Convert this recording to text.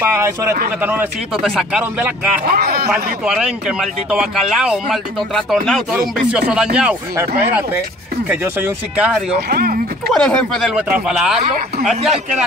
Paja, eso eres tú que está nuevecito, te sacaron de la caja. Maldito arenque, maldito bacalao, maldito tratonao, tú eres un vicioso dañado. Espérate, que yo soy un sicario. Tú eres el jefe del estrafalario. A ti hay que